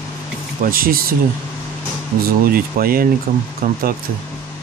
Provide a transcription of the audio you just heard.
Почистили, залудить паяльником контакты.